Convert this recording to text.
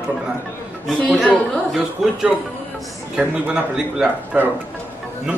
Yo escucho que es muy buena película, pero nunca.